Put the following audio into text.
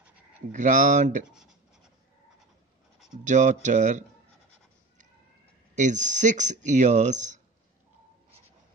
Granddaughter is 6 years.